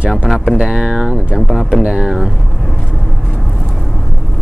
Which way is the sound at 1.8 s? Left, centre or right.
Right.